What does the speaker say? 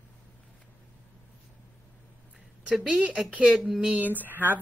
To be a kid means having